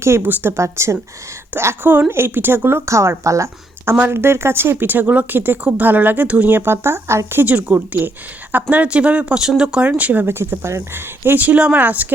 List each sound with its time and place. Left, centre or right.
0.0 s speech: right